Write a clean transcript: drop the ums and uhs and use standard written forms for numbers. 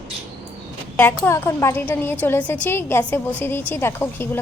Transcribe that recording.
দেখো এখন বাটিটা নিয়ে চলে এসেছি, গ্যাসে বসিয়ে দিয়েছি। দেখো ঘিগুলো।